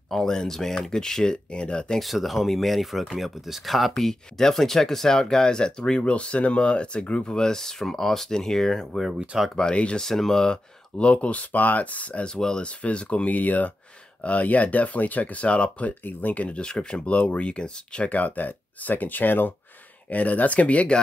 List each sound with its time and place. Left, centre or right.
0.1 s speech: centre
2.0 s speech: centre
3.9 s speech: centre
9.6 s speech: left
9.9 s speech: centre
10.4 s speech: left
11.5 s speech: left
12.4 s speech: centre
12.6 s speech: left
15.4 s speech: left
15.9 s speech: left
18.1 s speech: left
20.1 s speech: left